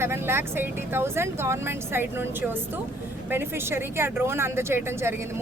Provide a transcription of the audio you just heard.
7,80,000 government side నుంచి వస్తూ బెనిఫిషరీకి ఆ డ్రోన్ అందజేయడం జరిగింది.